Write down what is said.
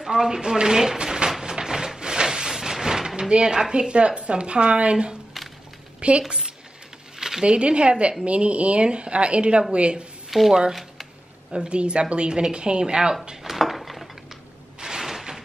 All the ornaments. And then I picked up some pine picks. They didn't have that many in. I ended up with 4 of these, I believe, and it came out.